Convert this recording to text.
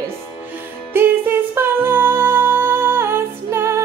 This is my last night.